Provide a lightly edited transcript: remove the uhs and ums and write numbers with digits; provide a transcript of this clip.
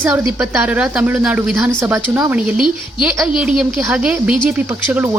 2026ರ ತಮಿಳುನಾಡು ವಿಧಾನಸಭಾ ಚುನಾವಣೆಯಲ್ಲಿ ಎಐಎಡಿಎಂಕೆ ಹಾಗೆ ಬಿಜೆಪಿ ಪಕ್ಷಗಳು.